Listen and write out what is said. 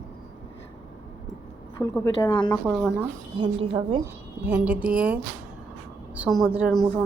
ফুলকপিটা রান্না করব না, ভেন্ডি হবে। ভেন্ডি দিয়ে সমুদ্রের মুড়ো।